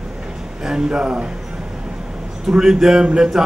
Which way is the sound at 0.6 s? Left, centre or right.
Centre.